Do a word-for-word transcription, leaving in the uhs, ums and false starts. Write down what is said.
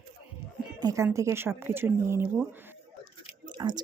এখান থেকে সব কিছু নিয়ে নেব। আজ।